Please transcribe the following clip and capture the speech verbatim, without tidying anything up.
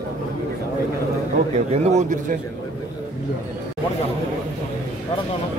Okay okay എന്ന് പോകും തിരിച്ച്?